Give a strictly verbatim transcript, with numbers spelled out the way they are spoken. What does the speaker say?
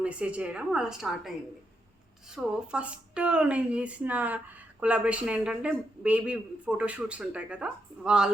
Message చేయడం అలా start అయింది. సో ఫస్ట్ నేను చేసిన కొలాబరేషన్ ఏంటంటే, బేబీ ఫోటోషూట్స్ ఉంటాయి కదా, వాళ్ళ.